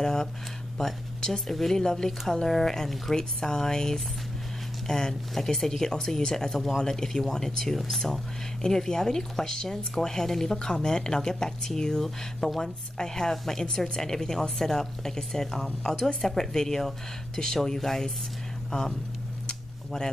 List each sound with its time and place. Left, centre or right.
0.0 s a sound: centre
0.7 s speech: centre
12.0 s speech: centre
12.9 s speech: centre